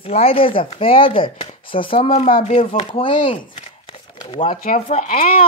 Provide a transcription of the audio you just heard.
Light as a feather. So some of my beautiful queens, watch out for Al.